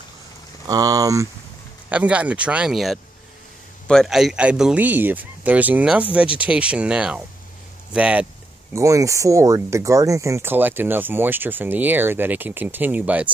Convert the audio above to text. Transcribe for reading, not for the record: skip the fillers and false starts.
Haven't gotten to try them yet, but I believe there's enough vegetation now that going forward, the garden can collect enough moisture from the air that it can continue by itself.